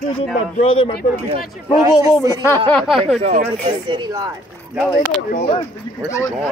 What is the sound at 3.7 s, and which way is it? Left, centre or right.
Speech, centre.